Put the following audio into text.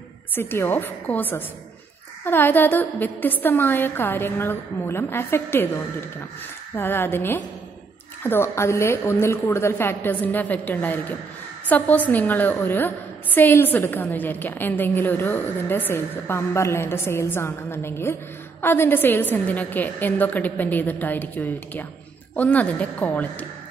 City of causes. അതായത് അത് വ്യത്യസ്തമായ കാര്യങ്ങൾ മൂലം എഫക്റ്റ് ചെയ്തുകൊണ്ടിരിക്കണം. അതായത് അതിലെ ഒന്നിൽ കൂടുതൽ ഫാക്ടേഴ്സിന്റെ എഫക്റ്റ് ഉണ്ടായിരിക്കും. സപ്പോസ് നിങ്ങൾ ഒരു സെയിൽസ് എടുക്കാമെന്ന് വിചാരിക്കുക. എന്തെങ്കിലും ഒരു ഇതിന്റെ സെയിൽസ്, ഇപ്പം അമ്പർലേന്റെ സെയിൽസ് ആണെന്നുണ്ടെങ്കിൽ അതിന്റെ സെയിൽസ് എന്തൊക്കെ ഡിപ്പെൻഡ് ചെയ്തിട്ടായിരിക്കും ഇരിക്കുക? ഒന്നതിന്റെ ക്വാളിറ്റി.